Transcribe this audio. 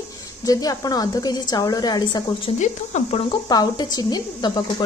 ଯଦି ଆପଣ ଅଧ କେଜି ଚାଉଳରେ ଆଡ଼ିସା କରୁଛନ୍ତି, ତ ଆପଣଙ୍କୁ ପାଉଟେ ଚିନି ଦେବାକୁ ପଡ଼ିବ।